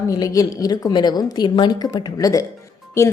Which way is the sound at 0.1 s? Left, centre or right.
Left.